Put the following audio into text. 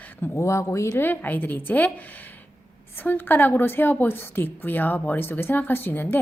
그럼 5하고 1을 아이들이 이제 손가락으로 세어볼 수도 있고요. 머릿속에 생각할 수 있는데.